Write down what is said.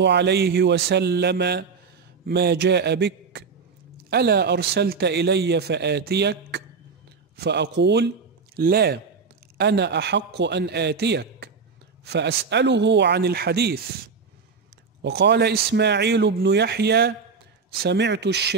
عليه وسلم: ما جاء بك؟ ألا أرسلت إلي فآتيك؟ فأقول: لا، أنا أحق أن آتيك، فأسأله عن الحديث. وقال إسماعيل بن يحيى: سمعت.